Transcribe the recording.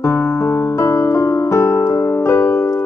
(no speech)